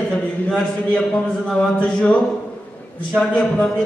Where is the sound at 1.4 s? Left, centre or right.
Centre.